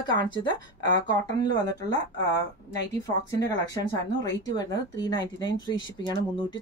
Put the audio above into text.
കാണിച്ചത് കോട്ടണിൽ വന്നിട്ടുള്ള നൈറ്റി ഫ്രോക്സിന്റെ കളക്ഷൻസ് ആയിരുന്നു. റേറ്റ് വരുന്നത് 399 ഫ്രീ ഷിപ്പിംഗ് ആണ്. 300.